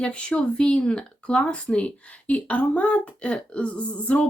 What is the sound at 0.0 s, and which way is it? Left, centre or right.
Speech, left.